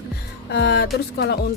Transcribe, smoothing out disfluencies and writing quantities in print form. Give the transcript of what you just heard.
Terus kalau